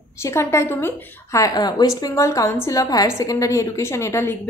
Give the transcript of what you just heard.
সেখানটায় তুমি West Bengal Council of Higher Secondary Education এটা লিখবে।